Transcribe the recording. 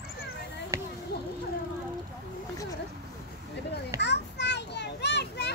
I'll find a red.